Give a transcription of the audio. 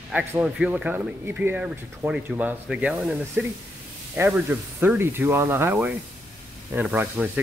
Excellent fuel economy, EPA average of 22 miles to the gallon in the city, average of 32 on the highway, and approximately